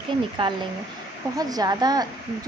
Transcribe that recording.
के निकाल लेंगे। बहुत ज़्यादा।